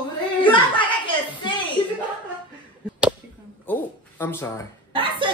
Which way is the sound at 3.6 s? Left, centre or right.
Centre.